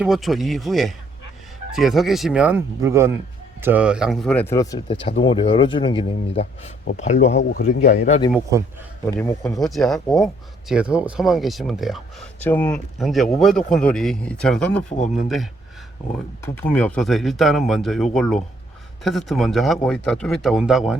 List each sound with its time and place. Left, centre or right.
0.0 s speech: centre; by 7.3 s left
7.3 s speech: left
8.3 s a man's voice: centre
9.0 s speech: centre
14.8 s speech: left
15.1 s speech: centre